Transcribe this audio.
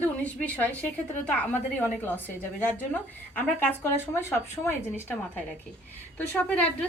19-20 হয়, সেক্ষেত্রে তো আমাদেরই অনেক লস হয়ে যাবে। যার জন্য আমরা কাজ করার সময় সব সময় এই জিনিসটা মাথায় রাখি। তো শপের অ্যাড্রেস।